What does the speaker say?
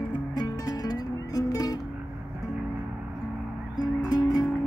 (no speech)